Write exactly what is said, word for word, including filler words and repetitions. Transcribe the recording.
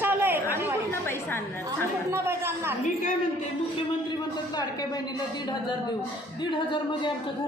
आम्ही कुठला पैसा आणणार सांगा. कुठला पैसा आणणार? मी काय म्हणते, मुख्यमंत्री म्हणतात लाडक्या बहिणीला दीड हजार देऊ. दीड हजार मध्ये आमचं घर.